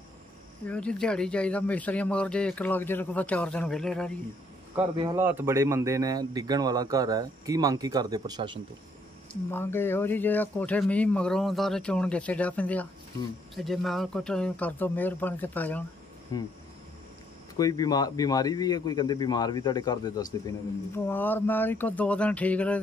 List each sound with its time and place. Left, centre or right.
0.7 s speech: centre
4.7 s a man's voice: centre
9.5 s a man's voice: centre
16.3 s a man's voice: centre
17.6 s a man's voice: centre